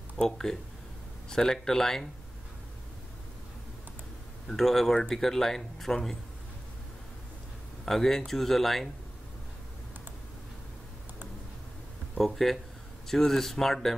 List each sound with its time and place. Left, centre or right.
0.2 s speech: centre
4.5 s speech: centre
7.8 s speech: centre
12.2 s speech: centre